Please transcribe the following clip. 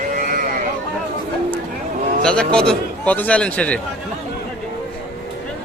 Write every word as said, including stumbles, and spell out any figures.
চাচা, কত কত চাইলেন শেষে?